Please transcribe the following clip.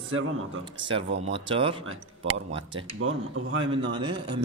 Servo motor. Servo motor. Power مالته. Power، وهاي من هنا.